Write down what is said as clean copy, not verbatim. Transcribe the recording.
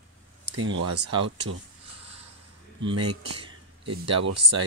Thing was how to make a double-sided.